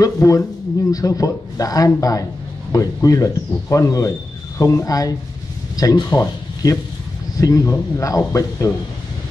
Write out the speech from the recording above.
Ước muốn nhưng số phận đã an bài bởi quy luật của con người, không ai tránh khỏi kiếp sinh lão bệnh tử.